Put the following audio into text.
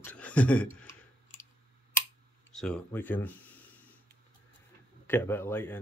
So we can get a bit of light in.